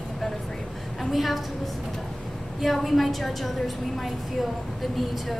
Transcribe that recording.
it better for you. And we have to listen to that. Yeah, we might judge others. We might feel the need to